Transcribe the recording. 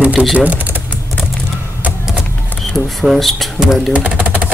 Integer. So first value.